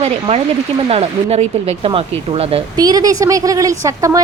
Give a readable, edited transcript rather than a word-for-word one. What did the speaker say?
വരെ മഴ ലഭിക്കുമെന്നാണ് മുന്നറിയിപ്പിൽ വ്യക്തമാക്കിയിട്ടുള്ളത്. തീരദേശ മേഖലകളിൽ ശക്തമായ